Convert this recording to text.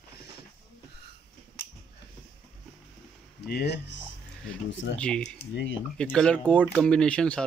ये दूसरा जी, यही है ना, ये colour code combination सारा।